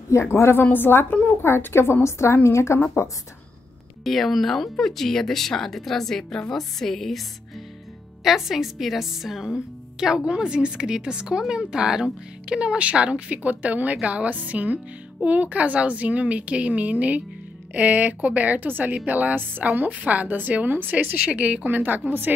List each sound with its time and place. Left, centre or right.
0.1 s a woman's voice: left
4.0 s a woman's voice: centre; by 22.3 s right